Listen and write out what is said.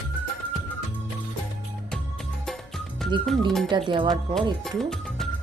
দেখুন, ডিমটা দেওয়ার পর একটু